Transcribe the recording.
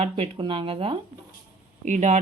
పెట్టుకున్నాం కదా, ఈ డాట్.